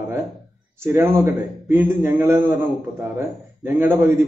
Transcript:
ശരിയാണോ നോക്കട്ടെ. വീണ്ടും ഞങ്ങളെന്ന് പറഞ്ഞാൽ 36, ഞങ്ങളുടെ പകുതി.